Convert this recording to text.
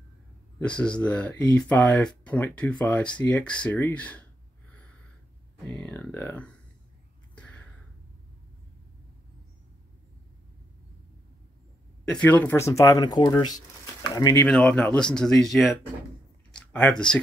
This is the E5.25 CX series. And if you're looking for some 5 1/4s, I mean, even though I've not listened to these yet, I have the